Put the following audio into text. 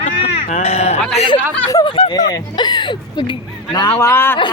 พอใจยังครับ โอเค นาวา